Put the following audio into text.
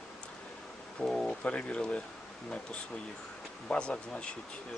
Перевірили ми по своїх базах, значить,